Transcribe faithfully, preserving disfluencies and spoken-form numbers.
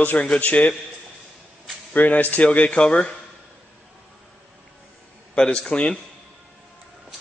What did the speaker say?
Are in good shape. Very nice tailgate cover. Bed is clean.